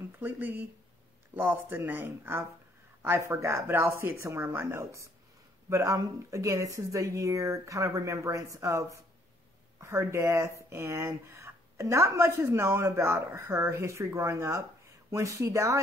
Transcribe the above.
Completely lost the name. I forgot, but I'll see it somewhere in my notes. But again, this is the year kind of remembrance of her death, and not much is known about her history growing up. When she died,